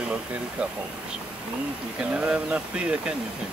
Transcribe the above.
Located cup holders. You can never have enough beer, can you?